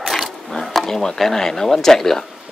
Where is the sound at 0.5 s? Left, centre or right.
Centre.